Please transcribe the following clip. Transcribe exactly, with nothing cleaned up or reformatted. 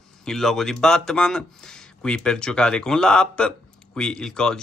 Il logo di Batman, qui per giocare con l'app, qui il codice.